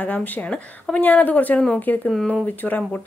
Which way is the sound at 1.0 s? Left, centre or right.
Left.